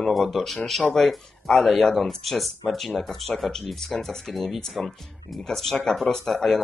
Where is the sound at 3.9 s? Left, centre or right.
Centre.